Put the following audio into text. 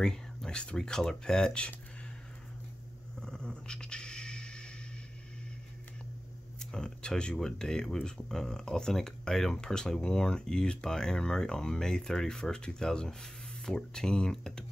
Nice three-color patch. It tells you what day it was. Authentic item, personally worn, used by Aaron Murray on May 31st, 2014 at the